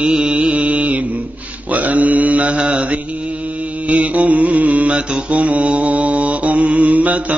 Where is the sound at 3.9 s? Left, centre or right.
Right.